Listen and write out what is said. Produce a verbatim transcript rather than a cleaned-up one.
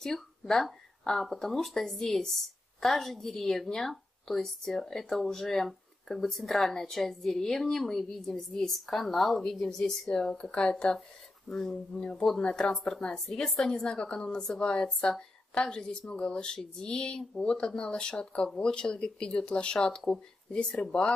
Да, а потому что здесь та же деревня, то есть это уже как бы центральная часть деревни. Мы видим здесь канал, видим здесь какая-то водное транспортное средство, не знаю, как оно называется. Также здесь много лошадей. Вот одна лошадка, вот человек ведет лошадку. Здесь рыбак.